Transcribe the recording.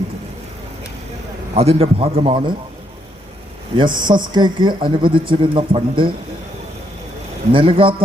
അതിന്റെ ഭാഗമാണ് SSKക്ക് അനുവദിച്ചിരുന്ന ഫണ്ട് നൽകാത്ത.